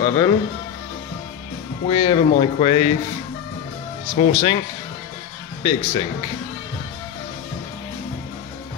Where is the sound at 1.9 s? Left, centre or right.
Left.